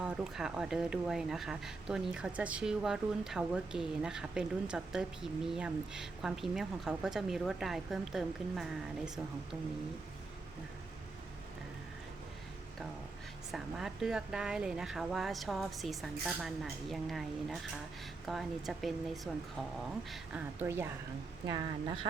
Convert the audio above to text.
ลูกค้าออเดอร์ด้วยนะคะ ตัวนี้เขาจะชื่อว่ารุ่น Tower Gay นะคะ เป็นรุ่น Jotter Premium ความพรีเมียมของเขาก็จะมีลวดลายเพิ่มเติมขึ้นมาในส่วนของตรงนี้ นะคะ ก็สามารถเลือกได้เลยนะคะว่าชอบสีสันประมาณไหนยังไงนะคะ ก็อันนี้จะเป็นในส่วนของตัวอย่างงานนะคะ